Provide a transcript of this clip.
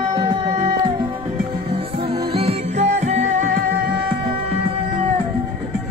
सुन ली तेरे।